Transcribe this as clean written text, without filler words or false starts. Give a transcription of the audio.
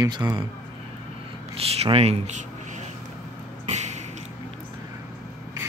Time. Strange.